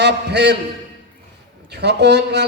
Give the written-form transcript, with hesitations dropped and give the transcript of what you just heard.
Fail সকল।